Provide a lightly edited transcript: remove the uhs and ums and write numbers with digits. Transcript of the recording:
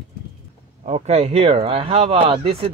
Okay, here I have this is